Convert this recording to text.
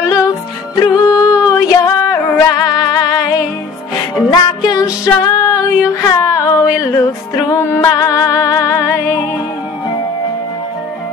Looks through your eyes, and I can show you how it looks through mine.